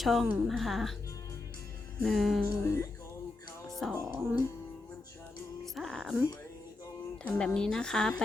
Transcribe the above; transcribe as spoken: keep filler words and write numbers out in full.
ช่องนะคะ หนึ่ง สอง สาม ทำแบบนี้นะคะไป